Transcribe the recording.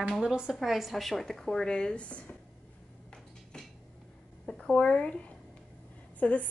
I'm a little surprised how short the cord is. The cord, so this